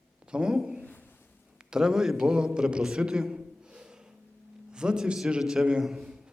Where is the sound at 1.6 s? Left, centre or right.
Centre.